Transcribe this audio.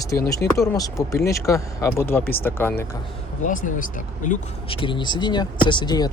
Стояночний тормоз, попільничка або два підстаканника. Власне, ось так. Люк, шкіряні сидіння. Це сидіння.